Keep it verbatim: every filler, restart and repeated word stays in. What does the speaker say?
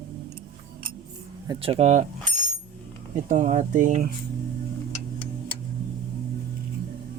At saka itong ating.